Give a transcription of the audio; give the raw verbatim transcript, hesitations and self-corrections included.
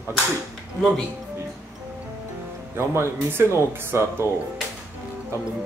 開けていい？飲んでいい？いいよ。いや、お前店の大きさと多分。